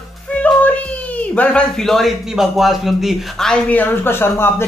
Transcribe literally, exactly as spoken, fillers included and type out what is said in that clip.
Phillauri. Well friends, Phillauri इतनी बकवास film थी। I mean Anushka Sharma अपने।